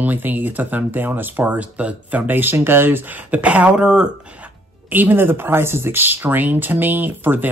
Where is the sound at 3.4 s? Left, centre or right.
Right.